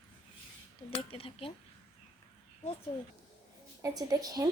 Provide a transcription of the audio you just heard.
তো দেখতে থাকেন। এই যে দেখেন।